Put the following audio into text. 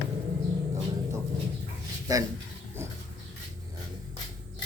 Countertop. Tan. Yan.